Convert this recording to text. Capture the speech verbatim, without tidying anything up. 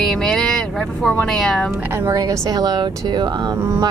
We made it right before one A M and we're gonna go say hello to um, my